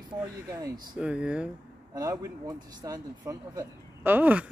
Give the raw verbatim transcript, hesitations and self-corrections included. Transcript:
For you guys. Oh yeah. And I wouldn't want to stand in front of it. Oh.